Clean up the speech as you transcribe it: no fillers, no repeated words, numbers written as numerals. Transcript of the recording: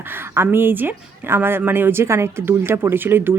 আমি এই যে আমার মানে ওই যে কানের দুলটা পড়েছিল, ওই দুল।